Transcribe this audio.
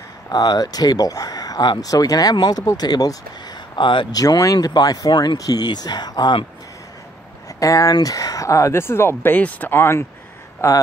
table. So we can have multiple tables joined by foreign keys. And this is all based on